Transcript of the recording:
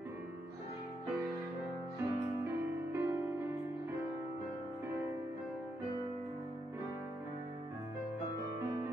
(no speech)